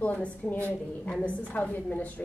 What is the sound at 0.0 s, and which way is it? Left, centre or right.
A woman's voice, left.